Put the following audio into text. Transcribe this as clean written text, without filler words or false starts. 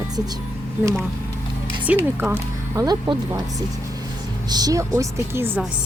Нема цінника, але по 20. Ще ось такий засіб.